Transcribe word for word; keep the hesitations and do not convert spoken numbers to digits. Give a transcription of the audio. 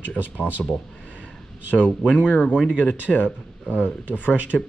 As possible. So when we are going to get a tip, uh, a fresh tip.